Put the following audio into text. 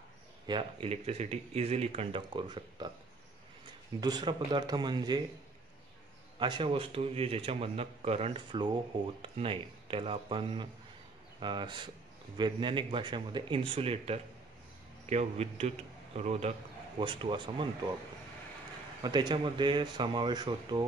या electricity easily conduct करू शकतात. दुसरा पदार्थ म्हणजे अशा वस्तू जे ज्याच्यामधनं करंट फ्लो होत नाही, त्याला आपण वैज्ञानिक भाषेमध्ये इन्सुलेटर किंवा विद्युत रोधक वस्तू असं म्हणतो आपण. मग त्याच्यामध्ये समावेश होतो.